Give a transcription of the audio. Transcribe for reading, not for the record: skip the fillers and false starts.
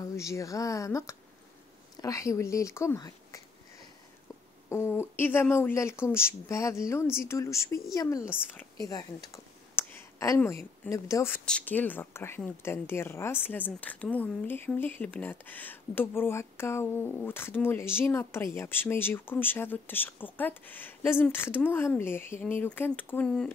يجي غامق راح يولي لكم هك. وإذا ما ولا لكمش بهذا اللون زيدوا له شوية من الأصفر إذا عندكم. المهم نبداو في التشكيل درك. راح نبدا ندير الراس، لازم تخدموه مليح مليح البنات، دبروا هكا وتخدموا العجينة طرية باش ما يجيوكمش هذو التشققات، لازم تخدموها مليح. يعني لو كان تكون.